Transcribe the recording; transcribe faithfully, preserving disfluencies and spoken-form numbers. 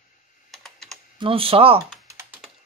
Non so.